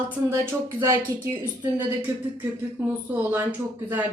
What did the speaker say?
Altında çok güzel keki, üstünde de köpük köpük musu olan çok güzel.